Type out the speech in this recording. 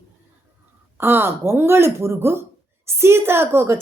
ఆ గొంగళి పురుగు సీతాకోక.